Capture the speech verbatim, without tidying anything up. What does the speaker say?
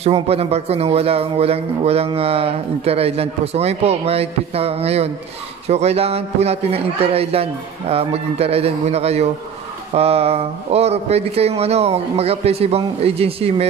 Sumampa ng barko nang walang walang walang uh, inter-island po. So ngayon po, mahigpit na ngayon. So kailangan po natin ng inter-island. Uh, mag-inter-island muna kayo. Uh, or pwede kayong ano, mag-apply sa ibang agency.